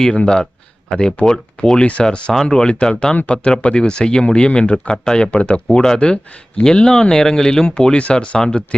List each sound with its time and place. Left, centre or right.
0.2 s speech: centre
5.6 s speech: centre